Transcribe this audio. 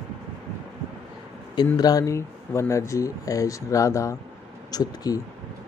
Indrani Banerjee as Radha Chutki.